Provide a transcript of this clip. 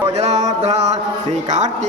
Janardhana Shri Karthika.